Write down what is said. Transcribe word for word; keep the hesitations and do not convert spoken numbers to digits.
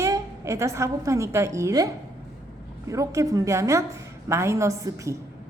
일에다 사 곱하니까 일, 이렇게 분배하면 마이너스 b.